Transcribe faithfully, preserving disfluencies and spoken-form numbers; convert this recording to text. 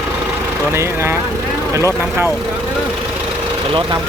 ตัวนี้นะฮะเป็นรถนำเข้า เป็นรถนำ